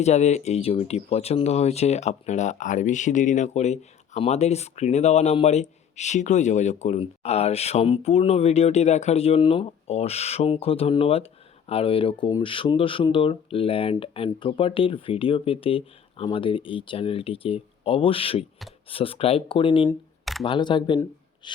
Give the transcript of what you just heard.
যাদের এই জমিটি পছন্দ হয়েছে, আপনারা আর বেশি দেরি না করে আমাদের স্ক্রিনে দেওয়া নাম্বারে শীঘ্রই যোগাযোগ করুন। আর সম্পূর্ণ ভিডিওটি দেখার জন্য অসংখ্য ধন্যবাদ। আর এরকম সুন্দর সুন্দর ল্যান্ড অ্যান্ড প্রপার্টির ভিডিও পেতে আমাদের এই চ্যানেলটিকে অবশ্যই সাবস্ক্রাইব করে নিন। ভালো থাকবেন।